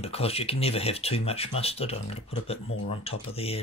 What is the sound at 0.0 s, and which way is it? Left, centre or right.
Speech, centre.